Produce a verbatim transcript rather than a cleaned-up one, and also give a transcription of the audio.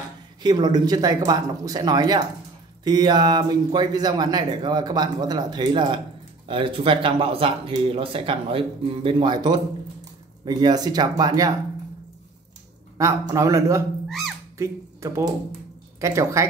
Khi mà nó đứng trên tay các bạn nó cũng sẽ nói nhá. Thì à, mình quay video ngắn này để các bạn có thể là thấy là à, chú vẹt càng bạo dạn thì nó sẽ càng nói bên ngoài tốt. Mình à, xin chào các bạn nhá. Nào, nói một lần nữa. Kích capo, két chào khách.